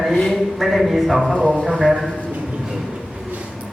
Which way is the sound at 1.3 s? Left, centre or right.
Left.